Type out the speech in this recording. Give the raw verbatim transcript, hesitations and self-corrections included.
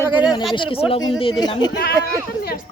পরিমাণে বেশ কিছু লবণ দিয়ে দিলাম।